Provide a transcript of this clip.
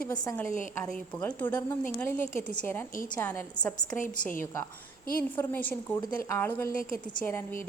ദിവസങ്ങളിലെ അറിയിപ്പുകൾ തുടർന്നും നിങ്ങളിലേക്ക് എത്തിച്ചേരാൻ ഈ ചാനൽ സബ്സ്ക്രൈബ് ചെയ്യുക. ഈ ഇൻഫർമേഷൻ കൂടുതൽ ആളുകളിലേക്ക് എത്തിച്ചേരാൻ വീഡിയോ.